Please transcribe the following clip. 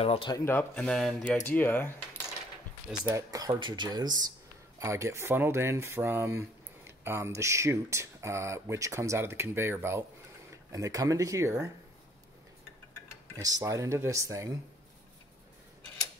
Got it all tightened up, and then the idea is that cartridges get funneled in from the chute, which comes out of the conveyor belt, and they come into here, they slide into this thing,